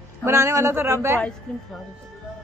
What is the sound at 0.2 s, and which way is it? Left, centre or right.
Speech, right.